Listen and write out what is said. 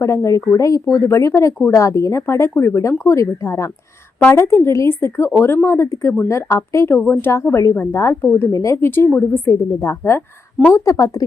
படங்கள் கூட இப்போது வெளிவரக்கூடாது என படக்குழுவிடம் கூறிவிட்டாராம். படத்தின் ரிலீஸுக்கு ஒரு மாதத்துக்கு முன்னர் அப்டேட் ஒவ்வொன்றாக வெளிவந்தால் போதும் என விஜய் முடிவு செய்துள்ளதாக மூத்த